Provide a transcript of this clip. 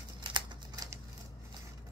(no speech)